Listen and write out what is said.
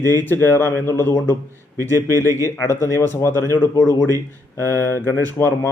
ജയിച്ചു കയറാം എന്നുള്ളതുകൊണ്ടും BJPയിലേക്ക് അടുത്ത നിയമസഭാ തെരഞ്ഞെടുപ്പോടുകൂടി ഗണേഷ് കുമാർ.